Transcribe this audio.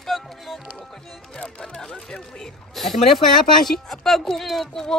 Ati mulefwaya panshi? Apa kuma ukuboko.